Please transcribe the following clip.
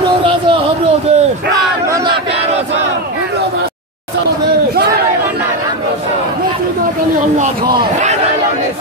राजा हाम्रो देश, प्राणभन्दा प्यारो छ। हाम्रो भाषा देश सबैभन्दा राम्रो छ। हल्ला छ।